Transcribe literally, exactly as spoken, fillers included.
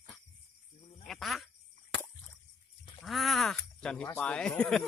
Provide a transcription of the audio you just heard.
Eta. Ah, can hipae.